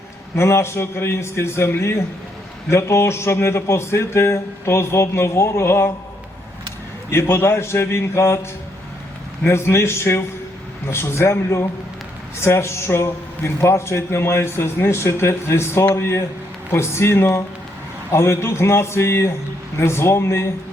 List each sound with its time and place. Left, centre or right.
0.3 s a man's voice: left
7.1 s a man's voice: left
9.5 s a man's voice: left